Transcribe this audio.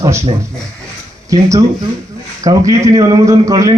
আসলেন, কিন্তু কাউকেই তিনি অনুমোদন করলেন।